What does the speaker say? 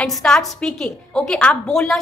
And start speaking. Okay, आप बोलना।